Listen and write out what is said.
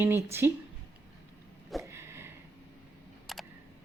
নিচ্ছি।